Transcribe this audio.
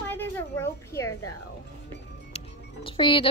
Why there's a rope here though? It's for you to